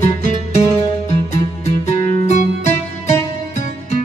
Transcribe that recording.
(no speech)